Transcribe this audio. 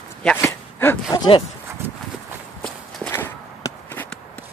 Yeah. Watch this.